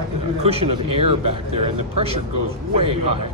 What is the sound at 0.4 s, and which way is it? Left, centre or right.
A man's voice, centre.